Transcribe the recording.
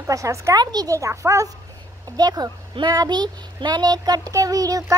को सब्सक्राइब कीजिएगा। फर्स्ट देखो, मैंने कट के वीडियो।